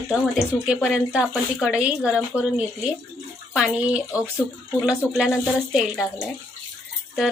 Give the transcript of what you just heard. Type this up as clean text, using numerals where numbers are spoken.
होतं, मग ते सुकेपर्यंत आपण ती कढई गरम करून घेतली. पाणी पूर्ण सुकल्यानंतरच तेल टाकलं आहे. तर.